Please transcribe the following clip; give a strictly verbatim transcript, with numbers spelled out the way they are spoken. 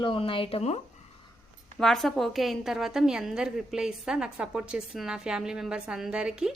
ఉన్న item. WhatsApp okay అయిన తర్వాత మీ అందరికి రిప్లై ఇస్తా. నాకు సపోర్ట్ చేస్తున్న నా ఫ్యామిలీ మెంబర్స్ అందరికీ.